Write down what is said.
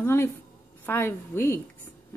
It's only 5 weeks.